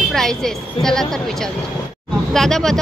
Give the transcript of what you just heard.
Prices. चला तर विचारूया. दादा, बताओ.